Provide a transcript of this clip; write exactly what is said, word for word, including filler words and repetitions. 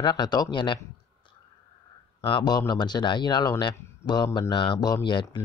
Rất là tốt nha anh em. Đó, bơm là mình sẽ để dưới đó luôn anh em. Bơm mình bơm về.